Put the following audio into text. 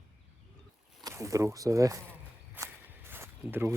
Друг зове. Друг.